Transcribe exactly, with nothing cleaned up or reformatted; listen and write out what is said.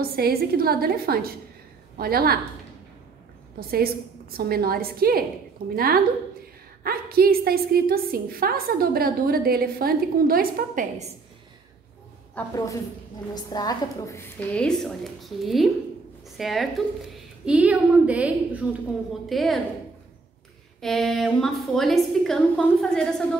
Vocês aqui do lado do elefante. Olha lá. Vocês são menores que ele, combinado? Aqui está escrito assim: faça a dobradura de elefante com dois papéis. A prof, vou mostrar que a prof fez, olha aqui, certo? E eu mandei, junto com o roteiro, é, uma folha explicando como fazer essa